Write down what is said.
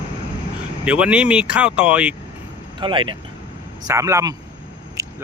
เดี๋ยววันนี้มีข้าวต่ออีก เท่าไหร่เนี่ย สามลำ